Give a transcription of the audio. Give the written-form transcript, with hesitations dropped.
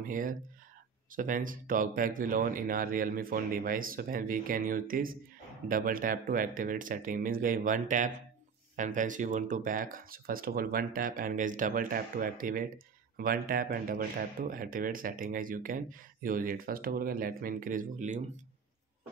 Here. So friends, TalkBack will on in our Realme phone device. So when we can use this double tap to activate setting, means guys one tap, and friends you want to back. So first of all one tap and guys double tap to activate, one tap and double tap to activate setting, guys you can use it. First of all guys, let me increase volume.